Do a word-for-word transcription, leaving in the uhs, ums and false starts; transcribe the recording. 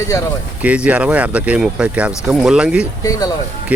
KG అరవై. KG అరవై, అర్ధ కేజీ ముప్పై క్యాప్సికమ్. ముల్లంగి? కేజీ నలభై.